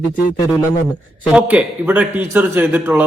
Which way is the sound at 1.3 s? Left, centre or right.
Centre.